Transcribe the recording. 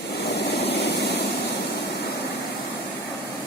(no speech)